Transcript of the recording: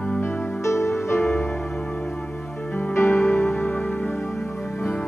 (no speech)